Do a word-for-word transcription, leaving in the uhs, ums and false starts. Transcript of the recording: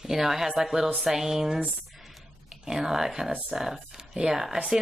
You know, it has like little sayings and all that kind of stuff. Yeah, I've seen